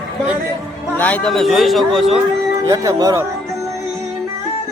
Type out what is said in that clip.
એટલે નાઈ તમે જોઈ શકો છો હેઠે બરફ.